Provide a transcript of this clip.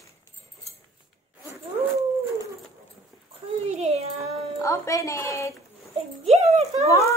खुल गया। Open it. ये देखो।